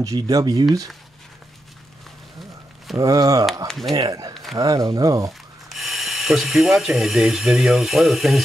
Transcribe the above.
GWs. Oh, man, I don't know. Of course, if you watch any of Dave's videos, one of the things